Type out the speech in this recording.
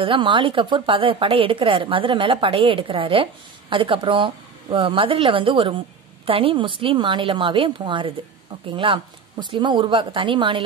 மாலிக் கபூர் படை எடுக்கிறாரு, மதுரை மேல படையே எடுக்கிறாரு. அதுக்கப்புறம் மதுரையில வந்து ஒரு தனி முஸ்லீம் மாநிலமாவே மாறுது. ஓகேங்களா? முஸ்லீமா தனி மாநிலம்.